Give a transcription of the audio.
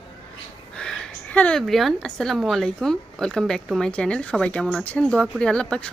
Hello everyone, আসসালামু আলাইকুম, welcome back to my channel. সবাই কেমন আছেন? দোয়া করি আল্লাহ পাক।